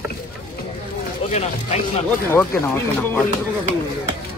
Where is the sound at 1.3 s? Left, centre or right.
Left.